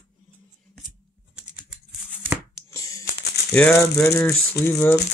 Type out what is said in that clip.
Yeah, better sleeve up.